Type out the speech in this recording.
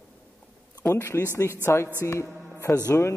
Und schließlich zeigt sie Versöhnung.